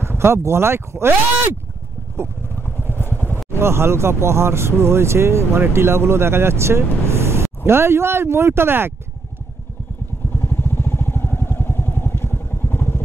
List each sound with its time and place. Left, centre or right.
0.2 s speech: right
2.5 s vehicle: left
3.5 s speech: right
10.3 s vehicle: left